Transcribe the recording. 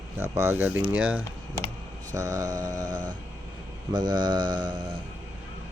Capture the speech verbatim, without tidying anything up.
Napakagaling niya, no, sa mga.